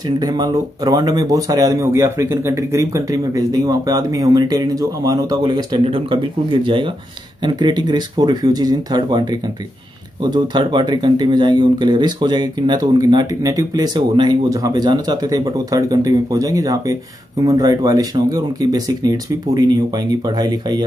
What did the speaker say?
Standard है, मान लो Rwanda में बहुत सारे आदमी हो गए, अफ्रीकन कंट्री गरीब कंट्री में भेज देंगे, वहाँ पे आदमी ह्यूमैनिटेरियन जो मानवता को लेकर स्टैंडर्ड है उनका बिल्कुल गिर जाएगा। And creating risk for refugees in third party country, और जो third party country में जाएंगे उनके लिए रिस्क हो जाएगा कि न तो उनकी नेटिव प्लेस है वो, ना ही वो जहाँ पे जाना चाहते थे, बट वो थर्ड कंट्री में पहुंच जाएंगे जहाँ पे human right violation होंगे और उनकी बेसिक नीड्स भी पूरी नहीं हो पाएंगी, पढ़ाई लिखाई या।